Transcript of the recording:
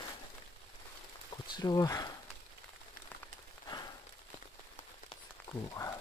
こちらは、結構。